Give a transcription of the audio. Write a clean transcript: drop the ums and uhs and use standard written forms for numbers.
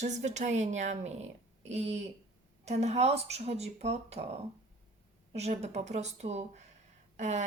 Przyzwyczajeniami i ten chaos przychodzi po to, żeby po prostu